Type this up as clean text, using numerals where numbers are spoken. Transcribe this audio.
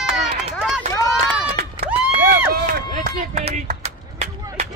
Yeah, boy. That's it, baby.